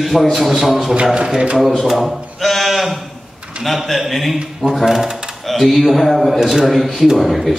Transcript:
You play some songs without the capo as well? Not that many. Okay. Do you have, is there any Q on your guitar?